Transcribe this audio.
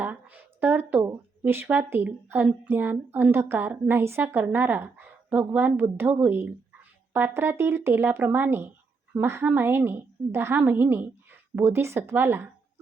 तर तो विश्वातील अज्ञान अंधकार नाहीसा करणारा भगवान बुद्ध होईल. पात्रातील तेलाप्रमाणे महामायेने 10 महिने बोधिसत्वाला.